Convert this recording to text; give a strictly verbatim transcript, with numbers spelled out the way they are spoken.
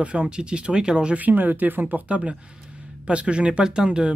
Va faire un petit historique. Alors je filme le téléphone portable parce que je n'ai pas le temps de